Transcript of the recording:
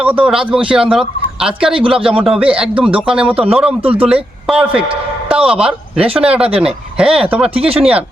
স্বাগত রাজবংশী রান্ধনত। আজকের এই গোলাপ জামুনটা হবে একদম দোকানের মতো নরম তুলতুলে পারফেক্ট, তাও আবার রেশনের আটা দিয়ে। হ্যাঁ, তোমরা ঠিকই শুনিয়ান।